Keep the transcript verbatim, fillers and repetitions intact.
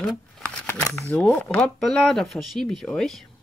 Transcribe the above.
So, hoppala, da verschiebe ich euch.